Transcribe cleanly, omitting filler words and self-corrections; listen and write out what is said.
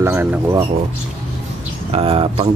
Lang ang nakuha ko. Pang